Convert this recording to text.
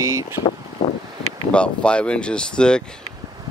About 5 inches thick.